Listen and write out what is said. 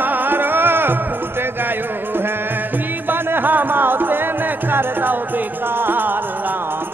हमारो फूट गयो है। जीवन हमाओ तेने कर दओ बेकार राम।